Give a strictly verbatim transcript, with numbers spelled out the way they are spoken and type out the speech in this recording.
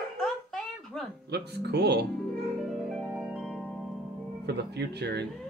Up and running. Looks cool for the future. And